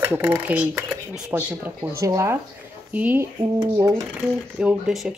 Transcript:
Que eu coloquei os potinhos pra congelar. E o outro eu deixei aqui.